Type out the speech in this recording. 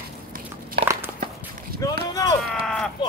No, no, no!